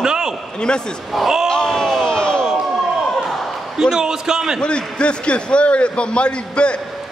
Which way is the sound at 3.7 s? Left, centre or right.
Centre.